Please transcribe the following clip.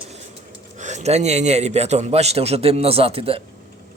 Та ні, ні, ребята, он, бачите, вже дим назад іде.